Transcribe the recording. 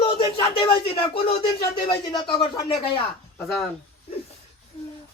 কোনোদিন শান্তি পাইছি না, কোনোদিন শান্তি পাইছি না তখন সামনে খাইয়া। বাজান।